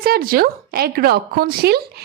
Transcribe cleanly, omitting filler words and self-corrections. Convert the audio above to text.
আচার্য এক রক্ষণশীল।